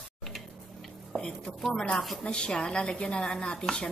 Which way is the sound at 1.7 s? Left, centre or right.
Left.